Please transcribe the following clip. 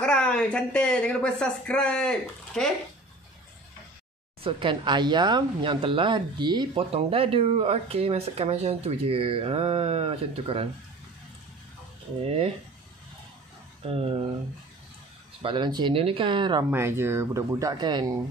Korang cantik, jangan lupa subscribe. Okay. Masukkan ayam yang telah dipotong dadu. Okey, masukkan macam tu je. Ha, macam tu korang. Okey. Sebab dalam channel ni kan ramai je budak-budak kan.